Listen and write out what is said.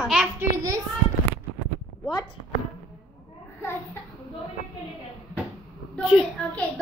After this. What? Okay.